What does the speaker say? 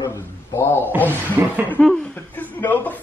Of his balls. Just know the